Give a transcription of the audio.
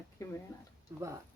नक्की मिळणार. वा.